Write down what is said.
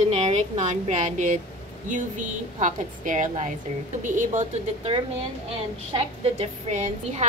Generic non-branded UV pocket sterilizer. To be able to determine and check the difference, we have